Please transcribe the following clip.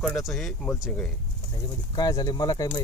करण्याचं हे मल्चिंग आहे. त्याच्यामध्ये काय झालं मला काय माहिती.